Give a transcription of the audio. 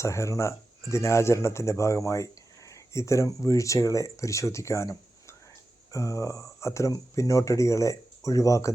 സഹകരണ ദിനാചരണത്തിന്റെ ഭാഗമായി ഇത്തരം വീഴ്ചകളെ പരിശോധിക്കാനും അത്തരം പിന്നോട്ടടികളെ ഒഴിവാക്കുന്ന.